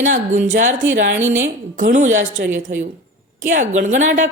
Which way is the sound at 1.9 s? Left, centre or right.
Right.